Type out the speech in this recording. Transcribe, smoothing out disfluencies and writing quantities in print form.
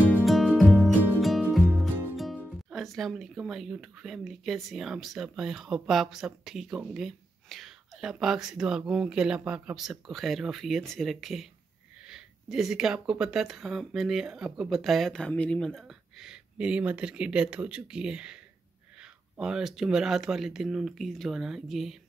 अस्सलाम वालेकुम my YouTube family, कैसे हैं आप सब? I hope आप सब ठीक होंगे। अल्लाह पाक से दुआ गो कि अल्लाह पाक आप सबको खैर वाफ़ियत से रखे। जैसे कि आपको पता था, मैंने आपको बताया था मेरी मदर की डेथ हो चुकी है और जुमेरात वाले दिन उनकी जो है ना ये।